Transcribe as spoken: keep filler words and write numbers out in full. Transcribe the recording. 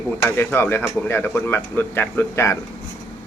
ปรุงตามใจชอบเลยครับผมแล้วแต่คนมักรสจัดรสจาน